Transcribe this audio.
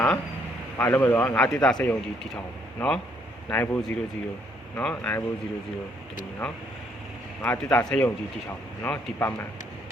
ဘာလို့မလဲဆိုတော့ငါးသေတ္တာစက်ရုံကြီးတည်ထောင်နော်9400နော်94003နော်ငါးသေတ္တာစက်ရုံကြီးတည်ထောင်နော် department။